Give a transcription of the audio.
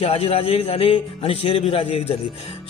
शहाजी राजे एक झाले आणि शेरबी राजे एक झाले.